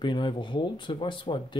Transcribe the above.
Been overhauled. So if I swipe